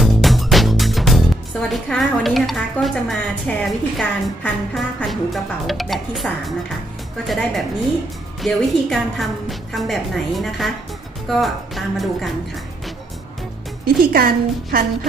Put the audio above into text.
สวัสดีค่ะ วันนี้นะคะก็จะมาแชร์วิธีการพันผ้าพันหูกระเป๋าแบบที่ 3 นะคะ ก็จะได้แบบนี้ เดี๋ยววิธีการทำแบบไหนนะคะ ก็ตามมาดูกันค่ะ วิธีการพัน